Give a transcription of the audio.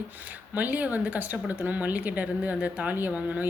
மல்லியை வந்து கஷ்டப்படுத்தணும், மல்லிக்கிட்ட இருந்து அந்த தாலியை வாங்கணும்.